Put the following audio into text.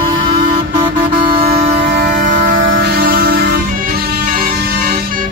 (no speech)